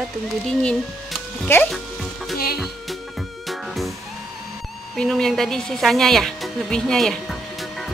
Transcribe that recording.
Tunggu dingin. Oke? Minum yang tadi sisanya ya, lebihnya ya.